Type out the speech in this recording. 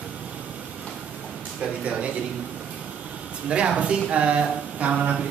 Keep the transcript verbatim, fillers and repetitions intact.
Ke detailnya, jadi sebenarnya apa sih uh, keamanan?